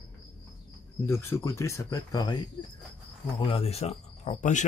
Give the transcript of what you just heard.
Donc ce côté, ça peut être pareil. On va regarder ça. Alors penchez.